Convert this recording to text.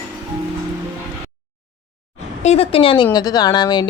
ഇതൊക്കെ ഞാൻ നിങ്ങൾക്ക് കാണാൻ വേണ്ടി.